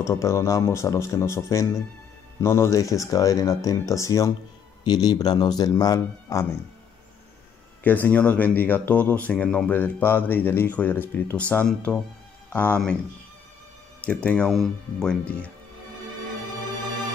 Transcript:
Perdonamos a los que nos ofenden. No nos dejes caer en la tentación y líbranos del mal. Amén. Que el Señor nos bendiga a todos en el nombre del Padre, y del Hijo, y del Espíritu Santo. Amén. Que tengan un buen día.